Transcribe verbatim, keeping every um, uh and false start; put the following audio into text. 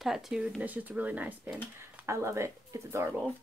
Tattooed, and it's just a really nice pin. I love it. It's adorable.